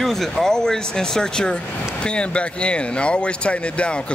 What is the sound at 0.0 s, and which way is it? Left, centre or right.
Speech, centre.